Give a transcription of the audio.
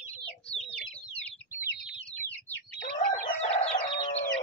(no speech)